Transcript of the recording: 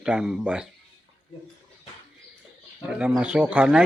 બસ. એટલે આમાં ચોખા નાખી.